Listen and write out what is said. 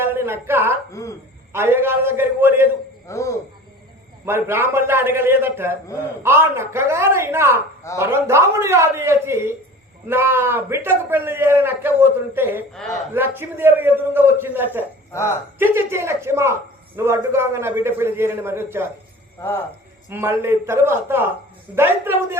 నక్క అయ్యగారి దగ్గరికి పోలేదు, మరి బ్రాహ్మణులు అడగలేదట. ఆ నక్కగారైనా పరంధాముని యాది చేసి నా బిడ్డకు పెళ్లి చేయాలని అక్క పోతుంటే లక్ష్మీదేవి ఎదురుగా వచ్చిందట. చిచ్చి లక్ష్మ, నువ్వు అడ్డుగా నా బిడ్డ పెళ్లి చేయాలని మరి వచ్చారు. మళ్ళీ తర్వాత దరిద్రము.